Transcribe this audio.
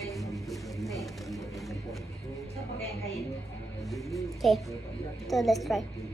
Okay, so let's try.